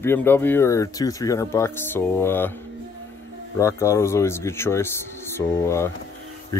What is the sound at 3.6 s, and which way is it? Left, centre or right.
Speech, centre.